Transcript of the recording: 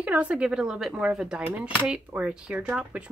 You can also give it a little bit more of a diamond shape or a teardrop, which